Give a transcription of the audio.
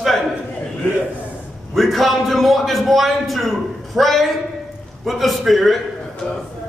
Understanding. We come this morning to pray with the Spirit.